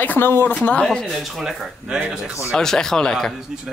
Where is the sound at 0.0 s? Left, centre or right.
Left.